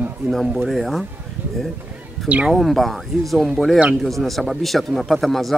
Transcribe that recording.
Ina mbolea. Tunaomba hizo mbolea ndio zinasababisha tunapata mazao.